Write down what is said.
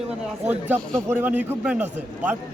পর্যাপ্ত পরিমাণ ইকুইপমেন্ট আছে, বাট।